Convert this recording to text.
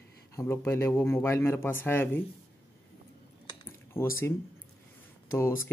हम लोग पहले वो मोबाइल मेरे पास है अभी वो सिम, तो उसके।